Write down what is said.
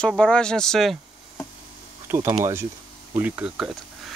Особо разницы. Кто там лазит? Улитка какая-то.